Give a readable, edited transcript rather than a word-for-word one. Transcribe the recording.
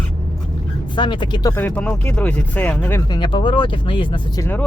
Самі такі топові помилки, друзі, це невимкнення поворотів, наїзд на суцільний.